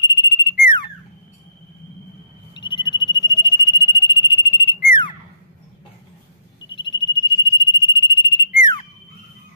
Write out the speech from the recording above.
(no speech)